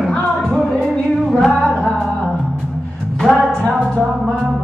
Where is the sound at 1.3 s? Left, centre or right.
Centre.